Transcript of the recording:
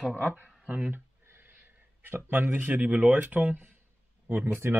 Auch ab, dann schnappt man sich hier die Beleuchtung. Gut, muss die